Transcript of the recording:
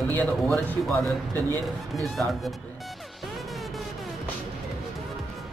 गई है तो और अच्छी बात है। चलिए वीडियो स्टार्ट करते हैं।